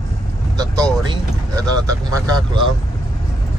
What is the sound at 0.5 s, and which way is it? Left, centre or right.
Speech, centre.